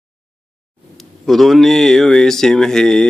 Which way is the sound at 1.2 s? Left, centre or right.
Centre.